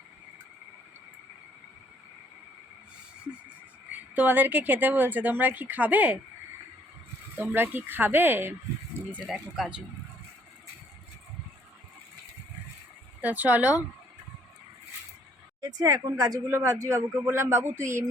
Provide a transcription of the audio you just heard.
তোমাদেরকে খেতে বলছে, তোমরা কি খাবে? তোমরা কি খাবে? এই যে দেখো কাজু। তো চলো, এখন কাজুগুলো ভাবছি বাবুকে বললাম, বাবু তুই এমনি।